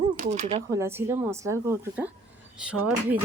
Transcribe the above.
কৌটোটা খোলা ছিল, মশলার কৌটোটা সব ভিজে।